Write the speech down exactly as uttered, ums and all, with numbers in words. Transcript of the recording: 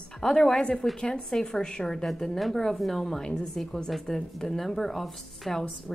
Otherwise, if we can't say for sure that the number of known mines is equal as the, the number of cells.